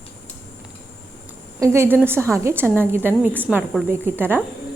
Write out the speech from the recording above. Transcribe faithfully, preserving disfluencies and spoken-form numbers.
ಈಗ ಇದನ್ನು ಸಹ ಹಾಗೆ ಚೆನ್ನಾಗಿ ಇದನ್ನು ಮಿಕ್ಸ್ ಮಾಡ್ಕೊಳ್ಬೇಕು ಈ ಥರ.